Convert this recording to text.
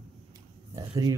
Ri.